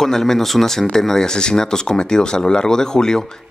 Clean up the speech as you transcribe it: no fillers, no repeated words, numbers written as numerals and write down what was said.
Con al menos una centena de asesinatos cometidos a lo largo de julio,